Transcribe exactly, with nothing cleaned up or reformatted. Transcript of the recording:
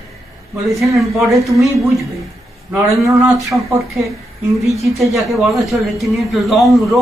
বলেছিলেন, পরে তুমিই বুঝবে। নরেন্দ্রনাথ সম্পর্কে ইংরেজিতে যাকে বলা চলে, তিনি একটা লং।